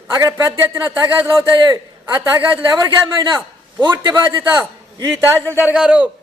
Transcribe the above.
అక్కడ పెద్ద ఎత్తున తగాదులు అవుతాయి. ఆ తగాదులు ఎవరికేమైనా పూర్తి బాధ్యత ఈ తహసీల్దార్ గారు.